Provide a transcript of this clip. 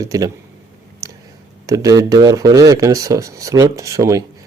দিলাম। তো ডেট দেওয়ার পরে এখানে স্লট সময়।